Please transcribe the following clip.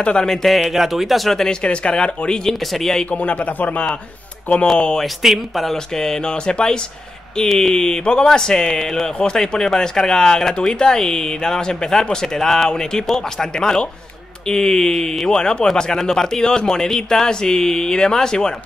Totalmente gratuita, solo tenéis que descargar Origin, que sería ahí como una plataforma como Steam, para los que no lo sepáis. Y poco más, el juego está disponible para descarga gratuita y nada más empezar, pues se te da un equipo bastante malo. Y bueno, pues vas ganando partidos, moneditas y demás. Y bueno,